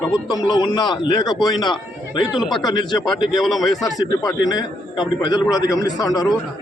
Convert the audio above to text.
ప్రభుత్వంలో ఉన్నా లేకపోయినా రైతుల పక్క నిలిచే పార్టీ కేవలం వైఎస్ఆర్సీపీ పార్టీనే. కాబట్టి ప్రజలు కూడా అది గమనిస్తూ ఉన్నారు.